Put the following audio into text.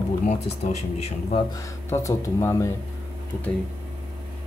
Pobór mocy 180 W. To, co tu mamy, tutaj.